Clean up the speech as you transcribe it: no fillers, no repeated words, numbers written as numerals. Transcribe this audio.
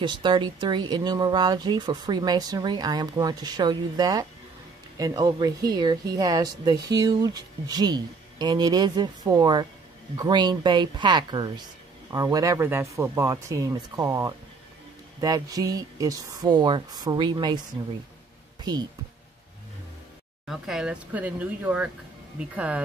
Is 33 in numerology for Freemasonry. I am going to show you that. And over here, he has the huge G, and it isn't for Green Bay Packers or whatever that football team is called. That G is for Freemasonry. Peep. Okay, let's put in New York because